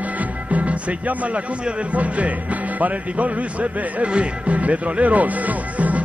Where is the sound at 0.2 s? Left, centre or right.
Right.